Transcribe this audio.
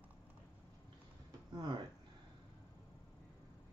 All right.